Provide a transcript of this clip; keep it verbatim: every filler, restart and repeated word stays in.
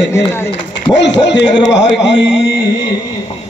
बोल सच्चे दरबार की।